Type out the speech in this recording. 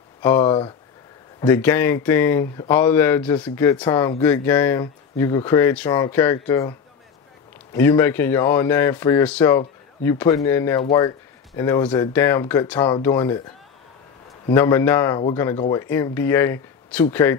The gang thing, all of that is just a good time, good game. You can create your own character. You making your own name for yourself. You putting in that work, and it was a damn good time doing it. Number 9, we're going to go with NBA 2K.